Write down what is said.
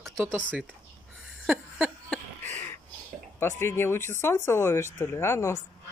Кто-то сыт. Последние лучи солнца ловишь, что ли, а, нос?